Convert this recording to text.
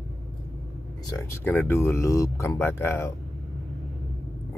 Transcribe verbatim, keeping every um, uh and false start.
So I'm just gonna do a loop, come back out.